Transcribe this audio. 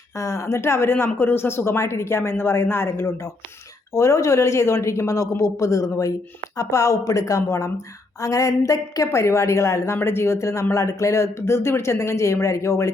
എന്നിട്ട് അവർ നമുക്കൊരു ദിവസം സുഖമായിട്ടിരിക്കാമെന്ന് പറയുന്ന ആരെങ്കിലും ഉണ്ടോ? ഓരോ ജോലികൾ ചെയ്തുകൊണ്ടിരിക്കുമ്പോൾ നോക്കുമ്പോൾ ഉപ്പ് തീർന്നു പോയി, അപ്പോൾ ആ ഉപ്പെടുക്കാൻ പോകണം. അങ്ങനെ എന്തൊക്കെ പരിപാടികളാണ് നമ്മുടെ ജീവിതത്തിൽ. നമ്മൾ അടുക്കളയിൽ ധൃതി പിടിച്ച് എന്തെങ്കിലും ചെയ്യുമ്പോഴായിരിക്കും.